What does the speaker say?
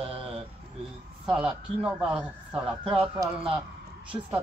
Sala kinowa, sala teatralna, 300.